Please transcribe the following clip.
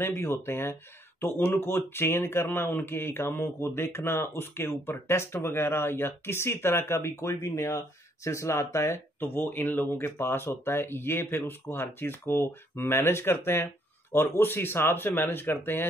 भी होते हैं तो उनको चेंज करना, उनके इकामों को देखना, उसके ऊपर टेस्ट वगैरह या किसी तरह का भी कोई भी नया सिलसिला आता है तो वो इन लोगों के पास होता है। ये फिर उसको हर चीज़ को मैनेज करते हैं और उस हिसाब से मैनेज करते हैं।